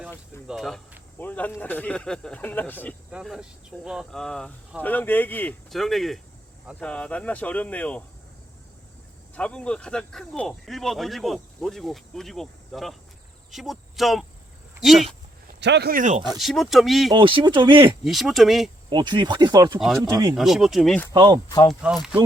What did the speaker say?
고생하셨습니다. 자, 오늘 난낚시. 난낚시. 낚시 조가. 아, 저녁 내기. 저녁 내기. 자, 난낚시 어렵네요. 잡은 거 가장 큰 거 1번 노지고. 노지고. 노지고. 자, 15.2. 정확하게 세요. 아, 15.2. 15.2. 2 15.2. 줄이 확 됐어. 알았어. 15.2. 아, 15.2. 다음. 다음. 다음.